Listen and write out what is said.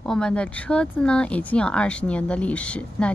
我们的车子呢，已经有20年的历史。那。